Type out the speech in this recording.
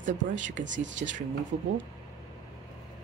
The brush, you can see it's just removable.